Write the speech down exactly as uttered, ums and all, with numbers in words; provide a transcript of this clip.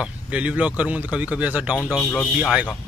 Daily vlog करूँगा तो कभी कभी ऐसा down down vlog भी आएगा।